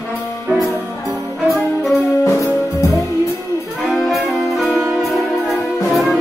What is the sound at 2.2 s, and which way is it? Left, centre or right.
Music, left.